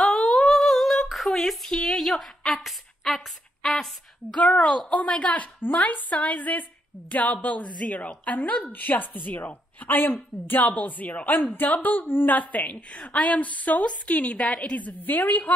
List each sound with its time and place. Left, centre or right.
0.0 s humming: centre
4.3 s a woman's voice: left
12.9 s a woman's voice: centre
13.2 s a woman's voice: left